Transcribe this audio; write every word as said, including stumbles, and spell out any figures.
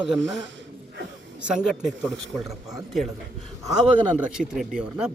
ಮಗನ್ನ ಸಂಘಟನೆಗೆ ತೊಡಗಿಸ್ಕೊಳ್ರಪ್ಪ ಅಂತ ಹೇಳಿದ್ರು. ಆವಾಗ ನಾನು ರಕ್ಷಿತ್ ರೆಡ್ಡಿ ಅವ್ರನ್ನ.